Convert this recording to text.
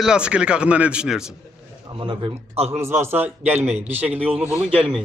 Askerlik hakkında ne düşünüyorsun? Aman koyayım. Aklınız varsa gelmeyin. Bir şekilde yolunu bulun, gelmeyin.